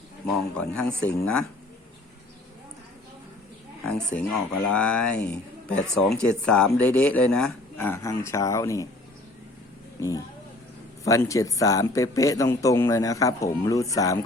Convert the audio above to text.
มองก่อนห้างสิงนะ ห้างสิงออกอะไร8273เด๊ะๆเลยนะ ห้างเช้านี่ นี่ ฟัน73เป๊ะๆตรงๆเลยนะครับผมรูด3